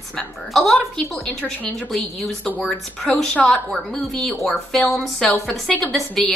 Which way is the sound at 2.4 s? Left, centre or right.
Centre.